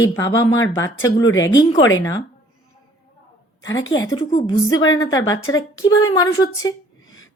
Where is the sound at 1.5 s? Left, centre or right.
Centre.